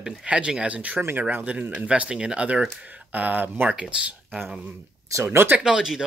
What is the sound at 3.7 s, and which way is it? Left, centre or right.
Speech, right.